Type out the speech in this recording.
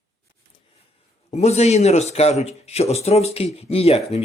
В музеї не розкажуть, що Островський ніяк не